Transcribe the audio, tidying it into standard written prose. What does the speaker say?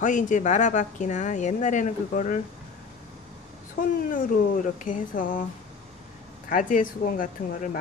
거의 이제 말아박기나 옛날에는 그거를 손으로 이렇게 해서 가재 수건 같은 거를.